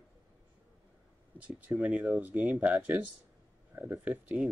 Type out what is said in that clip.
Don't see too many of those game patches. Out of 15.